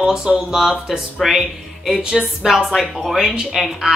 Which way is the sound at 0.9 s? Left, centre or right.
Centre.